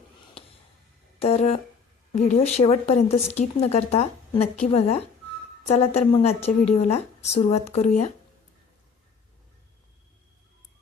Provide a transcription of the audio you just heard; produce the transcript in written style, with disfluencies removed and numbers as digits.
तर व्हिडिओ शेवटपर्यंत स्किप न करता नक्की बघा. चला तर मग आजच्या व्हिडिओला सुरुवात करूया.